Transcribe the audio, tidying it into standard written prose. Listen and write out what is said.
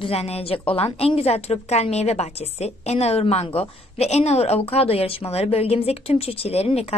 Düzenlenecek olan en güzel tropikal meyve bahçesi, en ağır mango ve en ağır avokado yarışmaları bölgemizdeki tüm çiftçilerin rekabet.